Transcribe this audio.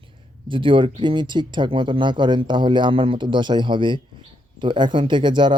যদি ওর কৃমি ঠিকঠাক মতো না করেন তাহলে আমার মতো দশাই হবে। তো এখন থেকে যারা